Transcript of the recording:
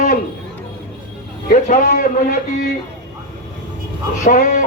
এছাড়াও নৈহাটি সহ।